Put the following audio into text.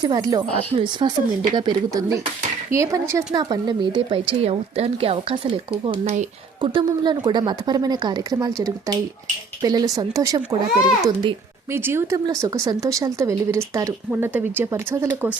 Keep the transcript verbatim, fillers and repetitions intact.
వారిలో ఆత్మవిశ్వాసం మెండుగా పెరుగుతుంది. ఏ పని చేసినా ఆ పనిలో మీదే పైచేయి అవడానికి అవకాశాలు ఎక్కువగా ఉన్నాయి. కుటుంబంలోనూ కూడా మతపరమైన కార్యక్రమాలు జరుగుతాయి. పిల్లల సంతోషం కూడా పెరుగుతుంది. మీ జీవితంలో సుఖ సంతోషాలతో వెలివిరుస్తారు. ఉన్నత విద్య పరిశోధనల కోసం.